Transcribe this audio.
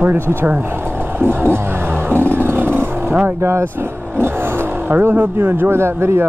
Where did he turn? All right, guys. I really hope you enjoy that video.